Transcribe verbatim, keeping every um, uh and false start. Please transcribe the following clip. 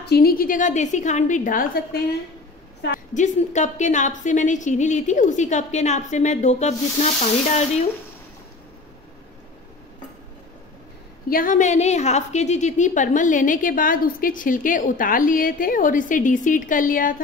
चीनी की जगह देसी खांड भी डाल सकते हैं। जिस कप के नाप से मैंने चीनी ली थी उसी कप के नाप से मैं दो कप जितना पानी डाल रही हूँ। यहाँ मैंने हाफ के जी जितनी परमल लेने के बाद उसके छिलके उतार लिए थे और इसे डीसीड कर लिया था।